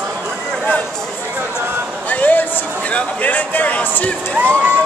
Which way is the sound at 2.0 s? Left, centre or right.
Left.